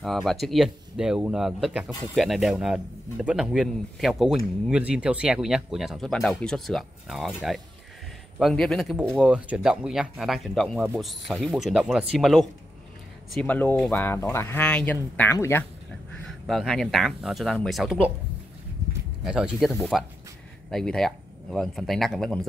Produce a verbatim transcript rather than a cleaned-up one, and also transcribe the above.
À, và chiếc yên đều là tất cả các phụ kiện này đều là vẫn là nguyên theo cấu hình nguyên zin theo xe quý vị nhá, của nhà sản xuất ban đầu khi xuất xưởng. Đó thì đấy. Vâng, tiếp đến là cái bộ chuyển động quý vị nhá, là đang chuyển động bộ sở hữu bộ chuyển động đó là Shimano. Shimano và nó là hai nhân tám quý vị nhá. Vâng, hai nhân tám nó cho ra mười sáu tốc độ. Đấy, sau chi tiết từng bộ phận. Đây quý vị thấy ạ. Vâng, phần tay nắc vẫn còn rất